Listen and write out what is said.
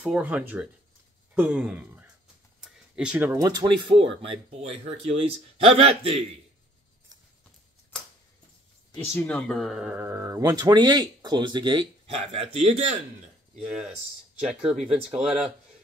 400. Boom. Issue number 124, my boy Hercules, have at thee! Issue number 128, Close the Gate, have at thee again. Yes. Jack Kirby, Vince Colletta.